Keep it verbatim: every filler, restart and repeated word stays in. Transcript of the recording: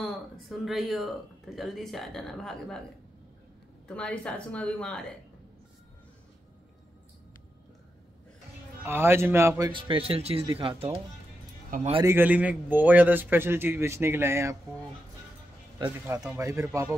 सुन रही हो तो जल्दी से आ जाना, भागे भागे, तुम्हारी सासू माँ बीमार है। आज मैं आपको एक स्पेशल चीज़ दिखाता हूँ। हमारी गली में एक बहुत ज़्यादा स्पेशल चीज़ बेचने के लिए आए हैं, आपको दिखाता हूँ भाई। फिर पापा।